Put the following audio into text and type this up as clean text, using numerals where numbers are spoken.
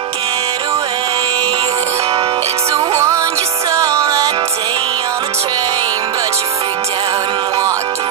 Get away. It's the one you saw that day on the train, but you freaked out and walked.